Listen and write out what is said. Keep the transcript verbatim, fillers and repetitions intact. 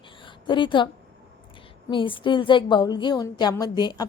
तर इथं मी स्टीलचा एक बाउल घेऊन त्यामध्ये.